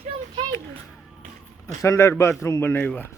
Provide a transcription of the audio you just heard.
સંડાસ બાથરૂમ બનાવ્યા.